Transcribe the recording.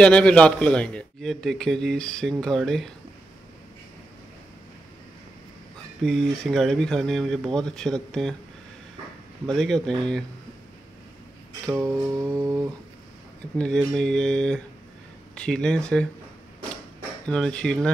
जाना है, फिर रात को लगाएंगे। ये देखें जी सिंघाड़े, अभी सिंघाड़े भी खाने हैं, मुझे बहुत अच्छे लगते हैं, मज़े के होते हैं ये। तो इतनी देर में ये छीलें इसे, इन्होंने छीलना।